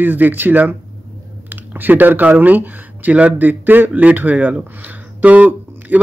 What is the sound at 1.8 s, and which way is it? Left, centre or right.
Speech, right.